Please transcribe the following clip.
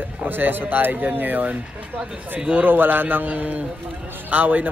Proseso tayo dyan ngayon. Siguro wala nang away na.